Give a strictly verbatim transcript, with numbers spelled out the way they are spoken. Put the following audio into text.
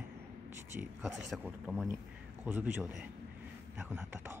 父勝久公と共に小津城で亡くなったと。